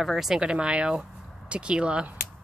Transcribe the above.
Cinco de Mayo, tequila.